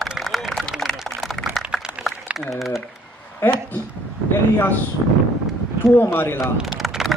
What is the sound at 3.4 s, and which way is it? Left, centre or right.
Speech, left.